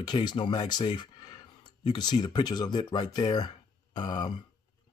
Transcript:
Case, no MagSafe. You can see the pictures of it right there.